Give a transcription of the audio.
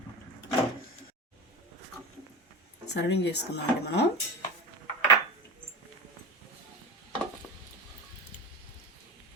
Serving చేసుకుందామండి మనం.